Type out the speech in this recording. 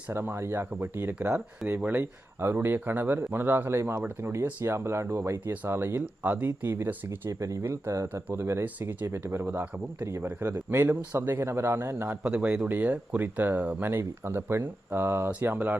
சரமாரியாக வெட்டியிருக்கிறார். இதேவேளை அவருடைய கணவர் மொனராகலை மாவட்டத்தினுடைய சியாம்பலாண்டுவ வைத்தியசாலையில் அதி தீவிர சிகிச்சை பிரிவில் தற்போது வரை சிகிச்சை பெற்று வருவதாகவும் தெரிய வருகிறது. மேலும் சந்தேக நபரான 40 வயதுடைய குறித்த மனைவி அந்த பெண் சியாம்பலா.